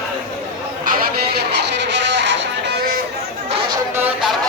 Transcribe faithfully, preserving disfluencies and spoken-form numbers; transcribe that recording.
আমাদের হাসির ঘরে হাসি দিয়ে রসুন দিয়ে তারপর।